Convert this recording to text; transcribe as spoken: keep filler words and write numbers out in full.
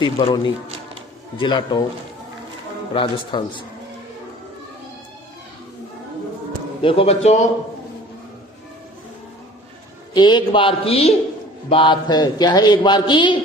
बरौनी, जिला टोंक, राजस्थान से। देखो बच्चों, एक बार की बात है। क्या है? एक बार की।